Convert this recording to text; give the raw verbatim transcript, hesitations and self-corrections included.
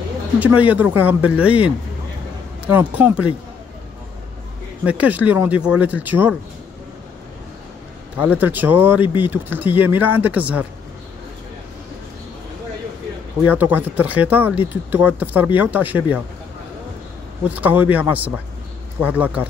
الجمعية دروك راهم مبلعين، راهم complet، ما كاش les rendez-vous على ثلاث شهور، على ثلاث شهور يبيتوك ثلاث أيام الا عندك الزهر، ويعطوك واحد الترخيطه اللي تقعد تفطر بها وتعشى بها وتتقهوى بها مع الصباح، واحد la carte.